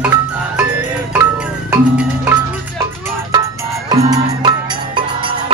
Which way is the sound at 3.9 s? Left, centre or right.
Centre.